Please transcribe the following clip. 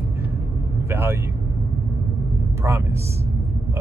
Value. Promise.